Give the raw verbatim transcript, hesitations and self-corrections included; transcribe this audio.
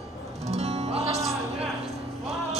Мне кажется, что